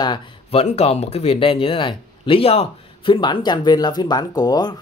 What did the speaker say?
Vẫn còn một cái viền đen như thế này. Lý do phiên bản tràn viền là phiên bản của